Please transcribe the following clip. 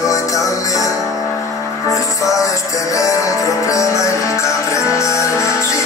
Hoy también. El fallo es tener un problema y nunca aprender.